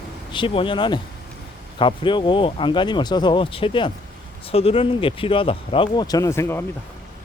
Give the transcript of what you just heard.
15년 안에 갚으려고 안간힘을 써서 최대한 서두르는 게 필요하다라고 저는 생각합니다.